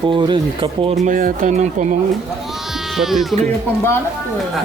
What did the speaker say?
Po rin. Kaporma yata ng pamangkin. Pati Ito na yung pambanat ko eh.